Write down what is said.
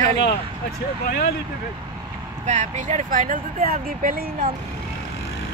اچھے بائیاں والی تے فیر۔ میں پچھلے فائنل تے ایتکی پہلے ہی انعام۔